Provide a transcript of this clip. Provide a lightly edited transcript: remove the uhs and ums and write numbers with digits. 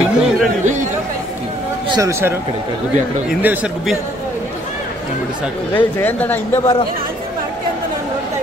ಹುಷಾರು ಹುಷಾರು, ಹಿಂದೆ ಹುಷಾರು ಗುಬ್ಬಿ. ಸಾಕು. ಜಯಂತಣ್ಣ ಹಿಂದೆ ಬಾರೋ.